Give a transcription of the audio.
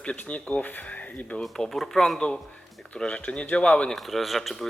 Bezpieczników i był pobór prądu. Niektóre rzeczy nie działały, niektóre rzeczy były